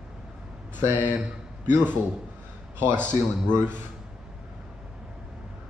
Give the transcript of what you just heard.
Fan, beautiful high ceiling roof.